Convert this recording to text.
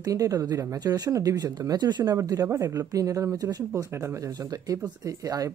তিনটা, এটা হলো দুইটা, ম্যাচুরেশন আর ডিভিশন। তো ম্যাচুরেশন আবার দুইটা পার্ট, একটা হলো prenatal maturation, postnatal maturation. তো এই।